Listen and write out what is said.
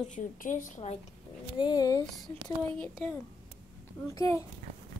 You just like this until I get done. Okay.